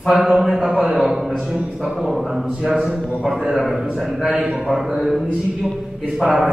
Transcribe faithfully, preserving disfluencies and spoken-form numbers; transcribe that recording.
Falta una etapa de vacunación que está por anunciarse por parte de la región sanitaria y por parte del municipio, que es para